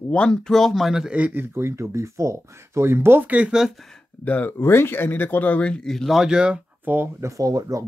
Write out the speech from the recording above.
112 minus 8 is going to be 4. So in both cases, the range and interquartile range is larger for the forward rock.